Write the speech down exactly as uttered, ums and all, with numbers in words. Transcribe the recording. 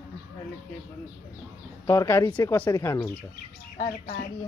अहिले केही पनि छैन। तरकारी चाहिँ कसरी खानुहुन्छ? तरकारी।